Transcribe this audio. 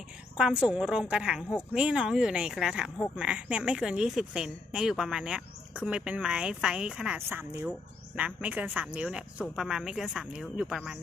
ความสูงรวมกระถาง6นี่น้องอยู่ในกระถาง6นะเนี่ยไม่เกิน 20 เซนเนี่ยอยู่ประมาณเนี้ยคือไม่เป็นไม้ไซส์ขนาด 3 นิ้วนะไม่เกิน 3 นิ้วเนี่ยสูงประมาณไม่เกิน 3 นิ้วอยู่ประมาณ